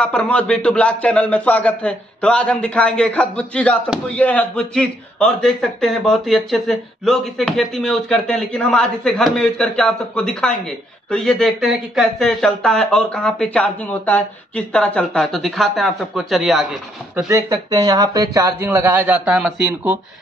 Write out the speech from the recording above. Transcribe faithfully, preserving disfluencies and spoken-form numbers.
Pramod Bittu blog channel में स्वागत है। तो आज हम दिखाएंगे एक अद्भुत चीज आप सबको। ये है अद्भुत चीज और देख सकते हैं बहुत ही अच्छे से लोग इसे खेती में यूज करते हैं, लेकिन हम आज इसे घर में यूज करके आप सबको दिखाएंगे। तो ये देखते हैं कि कैसे चलता है और कहाँ पे चार्जिंग होता है, किस तरह चलता है, तो दिखाते हैं आप सबको। चलिए आगे। तो देख सकते हैं यहाँ पे चार्जिंग लगाया जाता है मशीन को।